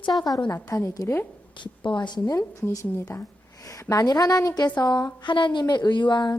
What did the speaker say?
십자가로 나타내기를 기뻐하시는 분이십니다. 만일 하나님께서 하나님의 의와